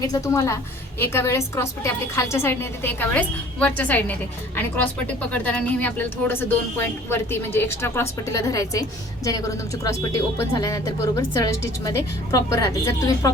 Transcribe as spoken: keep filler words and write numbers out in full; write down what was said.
सांगितलं तुम्हाला, एका वेळेस क्रॉसपट्टी आपली खालच्या साईडने येते, तर एका वेळेस वरच्या साईडने येते. आणि क्रॉसपट्टी पकडताना नेहमी आपल्याला थोडंसं दोन पॉईंट वरती म्हणजे एक्स्ट्रा क्रॉसपट्टीला धरायचे, जेणेकरून तुमची क्रॉसपट्टी ओपन झाल्यानंतर बरोबर सरळ स्टिचमध्ये प्रॉपर राहते. जर तुम्ही.